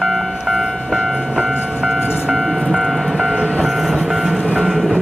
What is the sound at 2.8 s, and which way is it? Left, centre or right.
Train, centre.